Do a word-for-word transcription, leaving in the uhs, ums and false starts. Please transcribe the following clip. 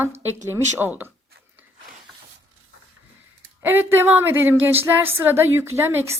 Eklemiş oldum. Evet, devam edelim gençler. Sırada yüklem.